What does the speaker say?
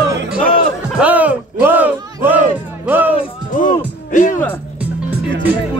Rima!